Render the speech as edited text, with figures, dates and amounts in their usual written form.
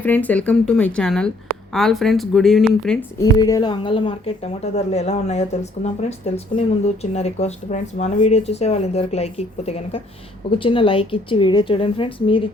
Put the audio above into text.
Friends, welcome to my channel. All friends, good evening friends. ఈ వీడియోలో అంగళ్ళ market టమాటా ధరలు ఎలా ఉన్నాయో తెలుసుకుందాం ఫ్రెండ్స్. తెలుసుకునే ముందు చిన్న రిక్వెస్ట్ ఫ్రెండ్స్, మన వీడియో చూసే వాళ్ళు ఇంతవరకు లైక్ ఇవ్వకపోతే కనుక ఒక చిన్న లైక్ ఇచ్చి వీడియో చూడండి ఫ్రెండ్స్. మీరు.